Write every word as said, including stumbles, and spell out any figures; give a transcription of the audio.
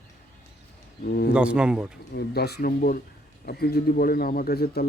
দশ নম্বর। দশ নম্বর আপনি যদি বলেন আমার কাছে তাহলে।